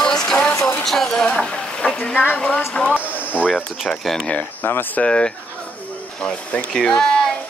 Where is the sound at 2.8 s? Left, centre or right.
Left.